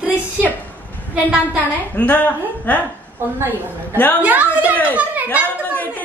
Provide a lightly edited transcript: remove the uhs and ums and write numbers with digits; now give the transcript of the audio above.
ദൃശ്യം രണ്ടാമത്താണ്. എന്താ? ഒന്നായി. ഞാൻ.